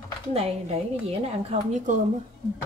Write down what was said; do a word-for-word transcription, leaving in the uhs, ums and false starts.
Cái này để cái dĩa này ăn không với cơm á.